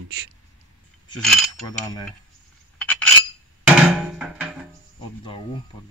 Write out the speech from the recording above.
Przyrząd wkładamy od dołu pod